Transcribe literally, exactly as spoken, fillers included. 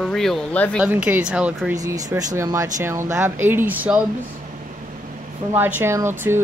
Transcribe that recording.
For real, eleven K is hella crazy, especially on my channel. To have eighty subs for my channel too.